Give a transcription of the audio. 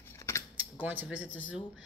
Going to visit the zoo.